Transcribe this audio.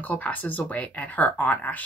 Uncle passes away and her aunt actually